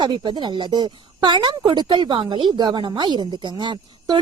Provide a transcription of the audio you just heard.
தவிர்ப்பது நல்லது. பணம் கொடுக்கல் வாங்கலில் கவனமா இருந்துக்கங்க.